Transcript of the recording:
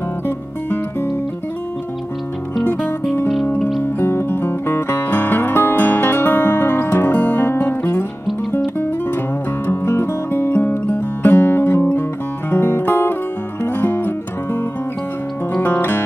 (no speech)